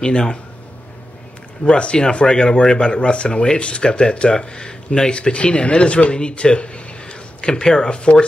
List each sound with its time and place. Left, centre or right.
0.0 s speech: left
1.7 s speech: left